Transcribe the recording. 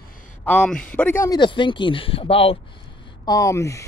But it got me to thinking about